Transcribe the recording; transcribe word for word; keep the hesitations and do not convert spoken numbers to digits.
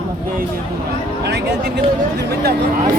আড়াই কেজি তিন কেজি।